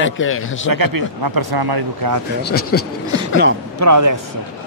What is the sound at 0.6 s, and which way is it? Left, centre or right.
Speech, right.